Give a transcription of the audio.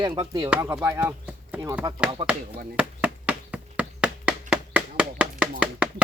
งผักติ๋ว เอาเข้าไป เอา นี่หอดผักกอกผักติ๋ววันนี้ เอาบ่ผักหมอน